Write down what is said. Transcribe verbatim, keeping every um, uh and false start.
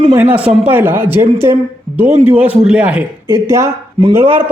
महिना संपायला जेमतेम दोन दिवस उरले आहेत. येत्या मंगळवार.